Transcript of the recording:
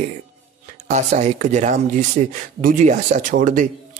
આશા એક જ રામજી છે, દૂજી આશા છોડ દે.